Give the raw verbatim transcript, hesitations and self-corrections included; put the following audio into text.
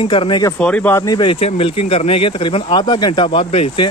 करने के फौरी बाद नहीं भेजते, मिल्किंग करने के तकरीबन आधा घंटा बाद भेजते हैं।